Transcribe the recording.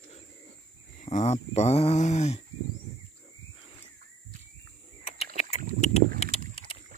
ไป